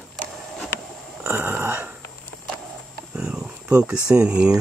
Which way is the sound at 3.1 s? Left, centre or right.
Centre.